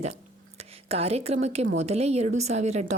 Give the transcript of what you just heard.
ಕಾರ್ಯಕ್ರಮಕ್ಕೆ ಮೊದಲೇ $2,000.